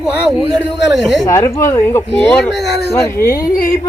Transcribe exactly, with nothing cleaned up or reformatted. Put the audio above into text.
ఊగడి ఊగాలి కానీ సరిపోదు ఇంకా పోరు. ఏమీ కాలేదు. మరి ఏం.